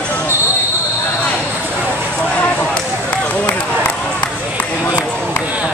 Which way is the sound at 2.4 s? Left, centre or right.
Left.